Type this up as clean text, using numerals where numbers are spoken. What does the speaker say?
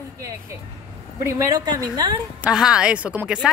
Que primero caminar. Ajá, eso, como que